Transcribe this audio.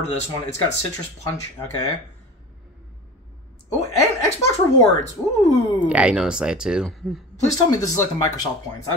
This one, it's got Citrus Punch. Okay. Oh, and Xbox rewards. Ooh. Yeah, I noticed that too. Please tell me this is like the Microsoft points.